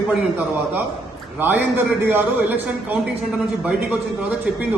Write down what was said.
పడిన తర్వాత రాజేందర్ రెడ్డి గారు election counting centre నుంచి బయటికి వచ్చిన తర్వాత చెప్పింది.